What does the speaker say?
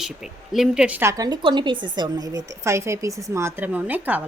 Shipping. Limited stock అండి, కొన్ని pieces ఉన్నాయి. ఇవైతే 5 5 పీసెస్ మాత్రమే ఉన్నాయి. కావాలి.